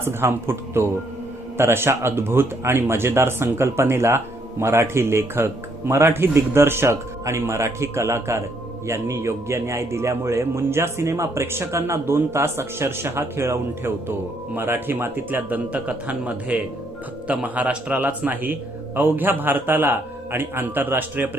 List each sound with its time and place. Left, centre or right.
0.0 s a man's voice: right